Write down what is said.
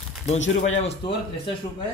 200 रुपयाच्या वस्तूवर 63 रुपये.